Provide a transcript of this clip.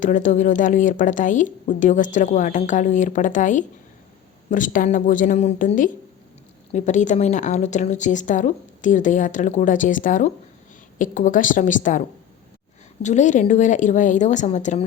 మిత్రులతో విరోధాలు ఏర్పడతాయి. ఉద్యోగస్తులకు ఆటంకాలు ఏర్పడతాయి. మృష్టాన్న భోజనం ఉంటుంది. విపరీతమైన ఆలోచనలు చేస్తారు. తీర్థయాత్రలు కూడా చేస్తారు. ఎక్కువగా శ్రమిస్తారు. జూలై 2025వ సంవత్సరంలో.